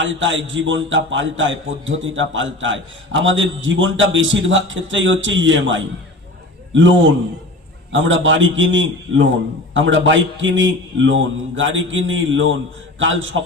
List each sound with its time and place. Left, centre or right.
0.0 s a man's voice: right